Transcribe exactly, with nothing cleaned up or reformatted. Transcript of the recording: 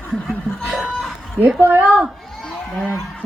예뻐요? 네.